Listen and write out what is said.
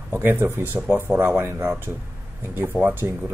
Or get the free support for round 1 and round 2. Thank you for watching. Good.